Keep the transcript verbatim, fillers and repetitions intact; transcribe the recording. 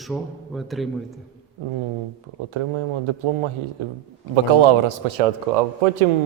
Що ви отримуєте? Ну, отримуємо диплом магі... бакалавра спочатку, а потім.